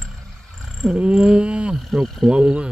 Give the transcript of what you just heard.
โอ้ ยกหัวผม